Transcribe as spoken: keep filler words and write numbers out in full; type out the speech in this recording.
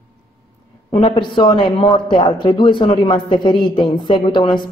Una persona è morta e altre due sono rimaste ferite in seguito a un'esplosione.